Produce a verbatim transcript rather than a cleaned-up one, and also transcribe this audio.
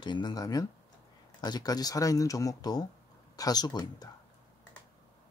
있는가 하면 아직까지 살아있는 종목도 다수 보입니다.